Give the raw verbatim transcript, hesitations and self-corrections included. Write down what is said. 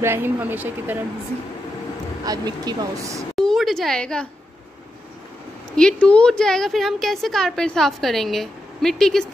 इब्राहिम हमेशा की तरह बिजी। आज मिक्की माउस टूट जाएगा, ये टूट जाएगा, फिर हम कैसे कारपेट साफ करेंगे? मिट्टी किस।